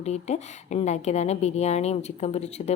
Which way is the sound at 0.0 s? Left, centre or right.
Left.